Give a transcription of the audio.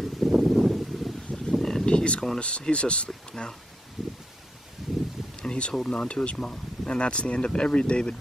And he's asleep now. And he's holding on to his mom. And that's the end of every David.